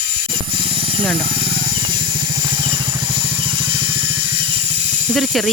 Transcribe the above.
ഇതുണ്ടോ, ഇതൊരു ചെറിയ.